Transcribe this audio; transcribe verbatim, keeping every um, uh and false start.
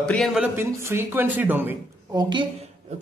Pre-envelope in frequency domain. Okay.